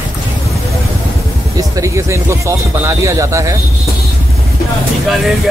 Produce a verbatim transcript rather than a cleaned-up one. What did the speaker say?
इस तरीके से इनको सॉफ्ट बना दिया जाता है।